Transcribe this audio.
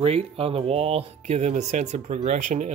Great on the wall, give them a sense of progression.